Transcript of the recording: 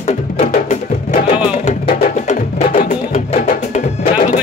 Waaw waaw, Abou daa bëgg.